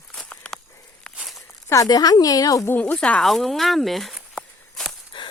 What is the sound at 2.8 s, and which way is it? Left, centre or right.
Speech, left.